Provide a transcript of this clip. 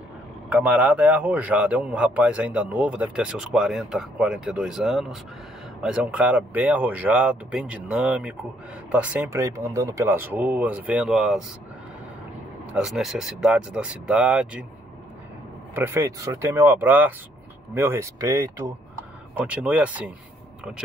O camarada é arrojado, é um rapaz ainda novo, deve ter seus 40, 42 anos, mas é um cara bem arrojado, bem dinâmico, tá sempre aí andando pelas ruas, vendo as necessidades da cidade. Prefeito, o senhor tem meu abraço, meu respeito, continue assim.